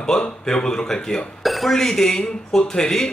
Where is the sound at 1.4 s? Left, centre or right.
Centre.